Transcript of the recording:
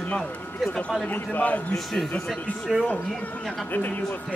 Mal. Kiyès k ap pale Bondye mal? Misye. Zansèt misye yo, moun kounye a k ap domine sou tè.